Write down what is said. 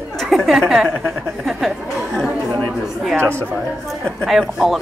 You don't need to justify it. I have all of